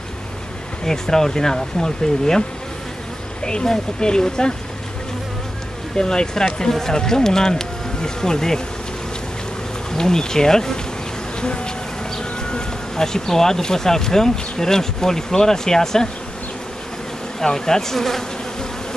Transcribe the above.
Extraordinar. Acum îl periem. Îi dăm cu periuța. Suntem la extracția de salcâm, un an destul de bunicel. A și plouat după salcâm, sperăm și poliflora să iasă. Ia uitați.